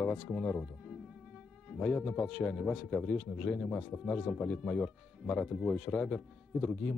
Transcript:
Словацкому народу. Мои однополчане Вася Коврижных, Женя Маслов, наш замполит-майор Марат Львович Рабер и другие.